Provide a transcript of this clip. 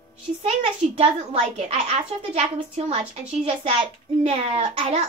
She's saying that she doesn't like it. I asked her if the jacket was too much, and she just said, no, I don't